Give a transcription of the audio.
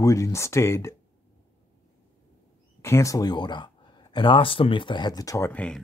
Would instead cancel the order and ask them if they had the Taipan.